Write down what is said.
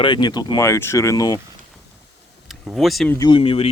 Передні тут мають ширину 8 дюймів.